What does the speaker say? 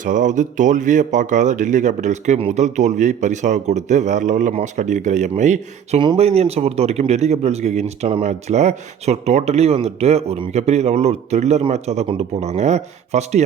அதாவது தோல்வியே பார்க்காத டெல்லி கேபிட்டல்ஸ்க்கு முதல் தோல்வியை பரிசாக கொடுத்து வேறு லெவலில் மாஸ் காட்டியிருக்கிற எம்ஐ. ஸோ மும்பை இந்தியன்ஸை பொறுத்த வரைக்கும் டெல்லி கேபிட்டல்ஸ்க்கு எகென்ஸ்டான மேட்ச்சில் ஸோ டோட்டலி வந்துட்டு ஒரு மிகப்பெரிய லெவலில் ஒரு த்ரில்லர் மேட்சாக தான் கொண்டு போனாங்க. ஃபஸ்ட்டு.